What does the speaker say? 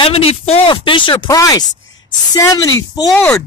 74 Fisher Price. 74.